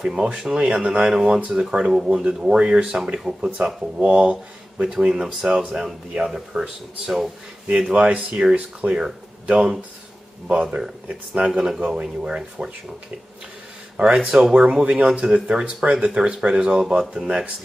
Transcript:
Emotionally, and the Nine of Wands is a card of a wounded warrior, somebody who puts up a wall between themselves and the other person. So the advice here is clear. Don't bother. It's not going to go anywhere, unfortunately. Alright, so we're moving on to the third spread. The third spread is all about the next